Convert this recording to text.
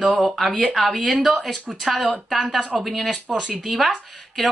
Habiendo escuchado tantas opiniones positivas, creo